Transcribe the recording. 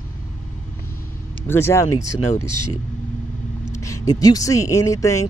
Because y'all need to know this shit. If you see anything